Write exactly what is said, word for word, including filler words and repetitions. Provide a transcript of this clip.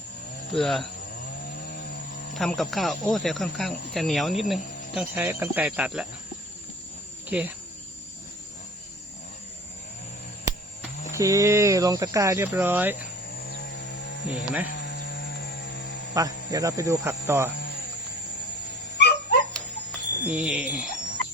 เผื่อ ทำกับข้าว โอ้ แต่ค่อนข้างจะเหนียวนิดนึง ต้องใช้กรรไกรตัดแล้ว โอเค โอเค ลงตะกร้าเรียบร้อย นี่เห็นไหม ไปเดี๋ยวเราไปดูผักต่อ นี่